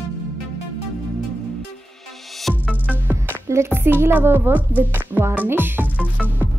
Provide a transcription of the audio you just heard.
Let's seal our work with varnish.